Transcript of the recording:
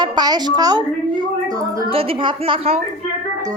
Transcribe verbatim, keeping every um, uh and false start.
পায়েস খাও যদি ভাত না খাও।